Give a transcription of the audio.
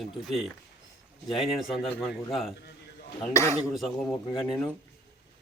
తోటి జాయిన్ అయిన సందర్భాన్ని కూడా అందరినీ కూడా సభాముఖంగా నేను.